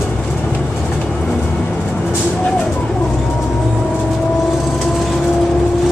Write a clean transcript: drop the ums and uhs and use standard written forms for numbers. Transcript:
(no speech)